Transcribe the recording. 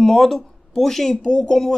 Modo push and pull, como